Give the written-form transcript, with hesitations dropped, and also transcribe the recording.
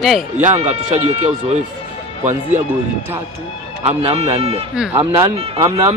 Yanga tushajiwekea uzoefu kuanzia goli 3 amna 4. Amna.